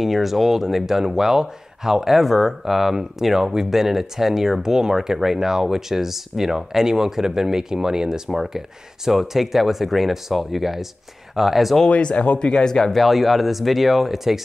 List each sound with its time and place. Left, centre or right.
0.0 s speech: centre
11.9 s speech: left
12.9 s speech: centre